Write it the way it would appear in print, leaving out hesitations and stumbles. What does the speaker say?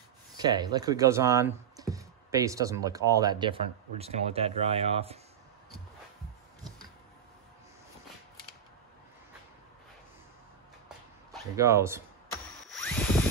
Okay, liquid goes on. Base doesn't look all that different. We're just gonna let that dry off. Here goes.